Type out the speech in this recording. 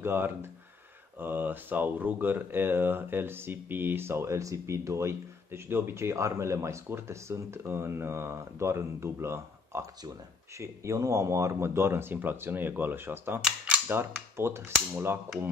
Guard sau Ruger LCP sau LCP2. Deci de obicei armele mai scurte sunt doar în dublă acțiune. Și eu nu am o armă doar în simplă acțiune, e goală și asta, dar pot simula cum